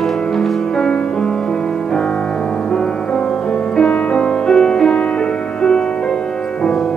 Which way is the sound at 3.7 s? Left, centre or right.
Centre.